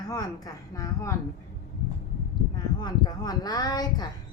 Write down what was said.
ฮ้อนค่ะหน้าฮ้อน หน้าฮ้อนก็ฮ้อนหลายค่ะ